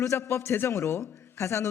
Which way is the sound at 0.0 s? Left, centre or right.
Left.